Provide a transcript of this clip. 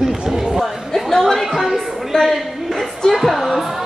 If nobody comes, then it's JUCO's.